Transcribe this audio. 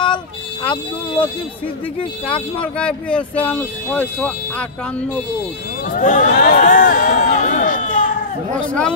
Abdul Latif Siddiqui truck মার্কায় পেয়েছেন 658 vote. মশাল।